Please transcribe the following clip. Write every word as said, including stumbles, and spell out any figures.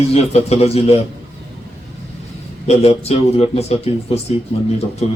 Pathology lab, या लॅबच्या उद्घाटनासाठी उपस्थित माननीय डॉक्टर.